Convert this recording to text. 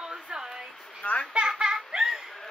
Nein.